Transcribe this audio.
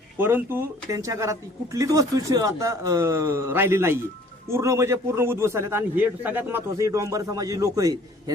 परंतु त्यांच्या घरात कुठलीच वस्तू आता राहिली नाहीये. पूर्ण म्हणजे पूर्ण उद्ध्वस्त झालेत. आणि हे सगळ्यात महत्वाचं, हे डोंबर समाजी लोक आहे.